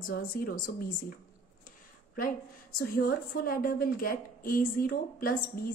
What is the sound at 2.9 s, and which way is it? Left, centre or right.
A woman's voice, left.